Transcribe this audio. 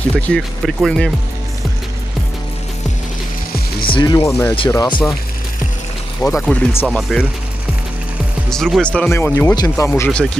Такие прикольные. Зеленая терраса. Вот так выглядит сам отель. С другой стороны он не очень, там уже всякие